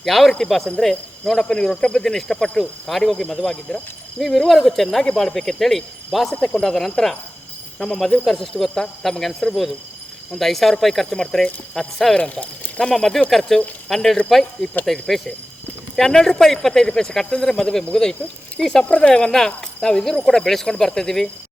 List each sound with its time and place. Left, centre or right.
0.0 s speech: centre
12.1 s speech: left
12.9 s speech: centre
16.0 s speech: centre
18.9 s speech: left